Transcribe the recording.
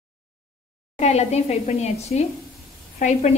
எல்லாத்தையும் ஃப்ரை பண்ணியாச்சு. ஃப்ரை பண்ணி.